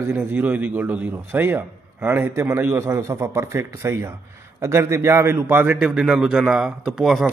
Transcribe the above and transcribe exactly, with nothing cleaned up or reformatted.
Zero is equal to zero, صحيح آ. هاڻي هتي معنيٰ اهو اسان جو صفا پرفيڪٽ صحيح آ. اگر هتي ٻيا ويليو پازيٽو ڏنل هجن ها ته پوءِ اسان.